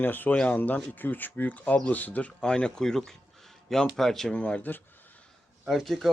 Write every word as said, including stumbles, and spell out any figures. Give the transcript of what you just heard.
Soyağından iki üç büyük ablasıdır. Ayna kuyruk, yan perçemi vardır. Erkek.